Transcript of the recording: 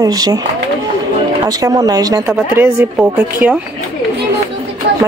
Acho que é Monange, né? Tava 13 e pouco aqui, ó.